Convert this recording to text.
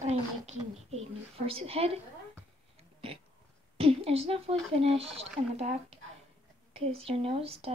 I am making a new fursuit head. It's not fully finished in the back because your nose